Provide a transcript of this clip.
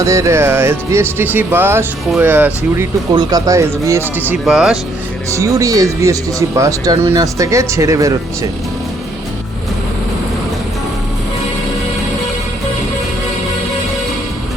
আমাদের SBSTC bus Suri to Kolkata SBSTC bus Suri SBSTC bus terminus থেকে ছেড়ে বেরোচ্ছে।